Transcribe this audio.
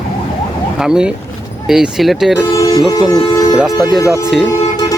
আমি এই সিলেটের নতুন রাস্তা দিয়ে যাচ্ছি।